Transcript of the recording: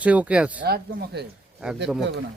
সে ওকে আছে। একদম ওকে। একদম। দেখতে হবে না।